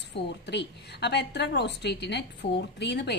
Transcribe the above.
4 3. അപ്പൊ എത്ര ക്രോസ് സ്ട്രീറ്റിന് 4 3 എന്ന് പേര്.